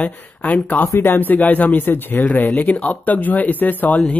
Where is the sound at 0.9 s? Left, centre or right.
Left.